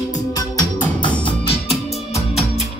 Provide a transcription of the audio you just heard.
(no speech)